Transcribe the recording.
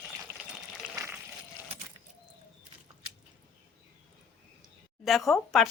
দেখো পাট।